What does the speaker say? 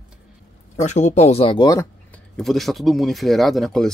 Eu acho que eu vou pausar agora. Eu vou deixar todo mundo enfileirado, né?